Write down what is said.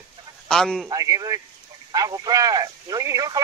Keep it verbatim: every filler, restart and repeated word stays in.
आं। आं जेबो आंखौ फुरा नों इगनर।